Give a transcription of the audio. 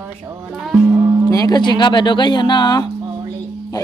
Nè, có chuyện gặp đồ cái gì nó.